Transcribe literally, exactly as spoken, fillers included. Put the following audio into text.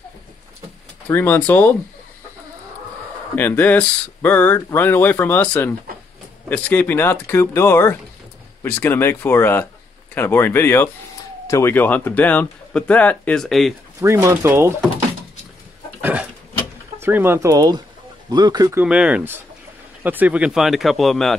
Three months old, and this bird running away from us and escaping out the coop door, which is gonna make for a kind of boring video till we go hunt them down. But that is a three-month-old, three-month-old blue cuckoo Marans. Let's see if we can find a couple of them out.